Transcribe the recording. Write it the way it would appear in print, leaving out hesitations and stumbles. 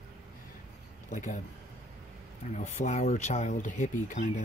Like a, I don't know, flower child hippie kind of.